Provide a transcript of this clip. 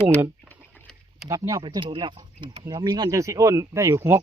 งนั้น ดับแนวไปจะโดนแล้ว เดี๋ยวมีเงินจังสิโอนได้หัว